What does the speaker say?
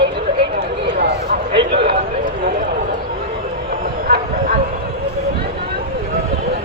এই।